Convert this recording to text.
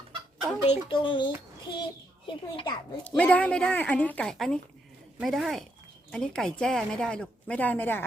มันเป็นตรงนี้ที่เพิ่งจับเมื่อกี้ ไม่ได้ไม่ได้ อันนี้ไก่ อันนี้ไม่ได้ อันนี้ไก่แจ้ไม่ได้ลูกไม่ได้ไม่ได้